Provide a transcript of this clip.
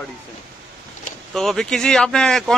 तो विक्की जी, आपने कौन